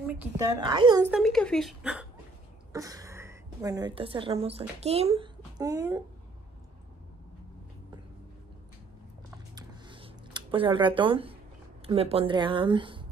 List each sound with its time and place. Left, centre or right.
0.0 s a woman's voice: centre
1.1 s a woman's voice: centre
9.6 s a sound: centre
11.8 s speech: right